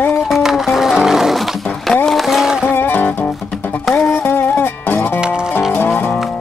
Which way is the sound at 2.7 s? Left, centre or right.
Left.